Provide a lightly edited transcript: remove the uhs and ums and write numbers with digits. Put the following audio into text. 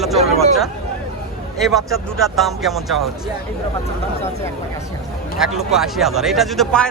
চরের বাচ্চা। এই বাচ্চার দুটার দাম কেমন চাওয়া হচ্ছে? 1,80,000। এটা যদি পায়।